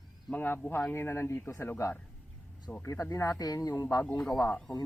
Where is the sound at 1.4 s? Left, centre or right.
Left.